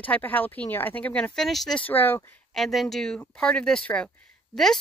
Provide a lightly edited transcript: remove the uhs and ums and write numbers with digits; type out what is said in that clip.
Type of jalapeno. I think I'm going to finish this row and then do part of this row. This